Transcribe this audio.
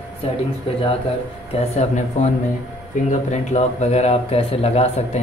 Settings पे जाकर कैसे अपने फ़ोन में फिंगरप्रिंट लॉक वगैरह आप कैसे लगा सकते हैं।